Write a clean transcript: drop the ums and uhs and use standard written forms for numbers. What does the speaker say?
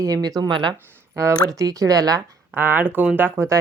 हे मी तुम्हाला वरती खिळ्याला अडकवून दाखवत आहे.